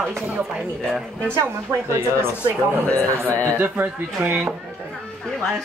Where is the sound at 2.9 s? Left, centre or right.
Left.